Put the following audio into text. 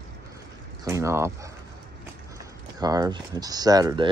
Clean off cars. It's a Saturday.